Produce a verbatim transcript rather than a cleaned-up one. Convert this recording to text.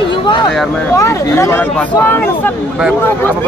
युवा और दलित, स्वर्ण सब हिंदू।